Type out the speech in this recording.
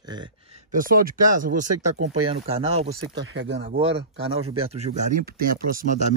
É. Pessoal de casa, você que está acompanhando o canal, você que está chegando agora, o canal Gilberto Gil Garimpo tem aproximadamente